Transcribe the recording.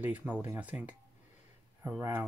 Leaf moulding, I think, around.